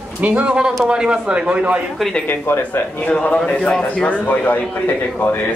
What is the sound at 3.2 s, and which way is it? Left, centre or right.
A man's voice, left.